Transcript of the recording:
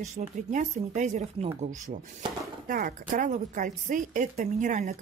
Пришло 3 дня, санитайзеров много ушло. Так, коралловый кальций. Это минерально.